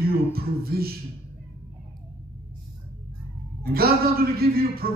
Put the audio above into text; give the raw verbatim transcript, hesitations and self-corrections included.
You a provision. And God's not gonna give you a provision.